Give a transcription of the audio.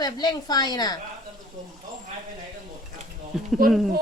แบบเร่งไฟน่ะ คน